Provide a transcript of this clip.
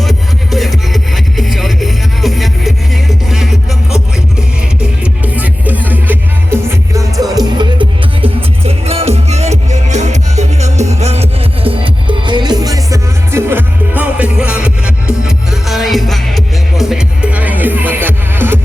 ไอ้บ่อยากฟังให้เจ้าเดินก้าวยังเคียงข้างกับเขาไป เจ็บปวดสักไอ้สิกลางชนปืนไอ้ที่ชนกล้ำเกินเงินน้ำตาลำพัง ให้ลืมไว้สาถึงหักเขาเป็นความรักน้ำตาไอ้พังแต่บ่เป็นไอ้บ่ตาย